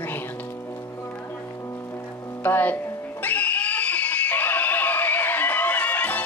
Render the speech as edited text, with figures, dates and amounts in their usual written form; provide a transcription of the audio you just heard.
Hand. But.